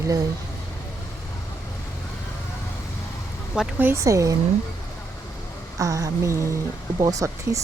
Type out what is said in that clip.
เลย วัดห้วยเสน มีอุโบสถที่